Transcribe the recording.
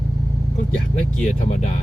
ก็อยากได้เกียร์ธรรมดา